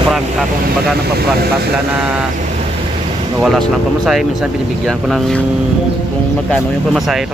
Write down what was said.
Prangka, kung baga nagpaprangka sila na wala silang pamasahe, minsan binibigyan ko ng kung magkano yung pamasahe.